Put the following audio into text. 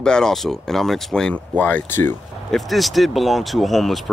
Bad also, and I'm going to explain why too. If this did belong to a homeless